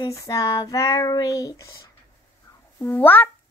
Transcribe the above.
Is a very... What?